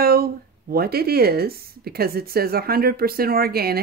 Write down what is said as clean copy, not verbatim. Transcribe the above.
What it is, because it says 100% organic.